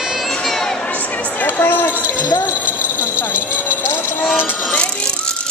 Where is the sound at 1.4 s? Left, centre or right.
Left.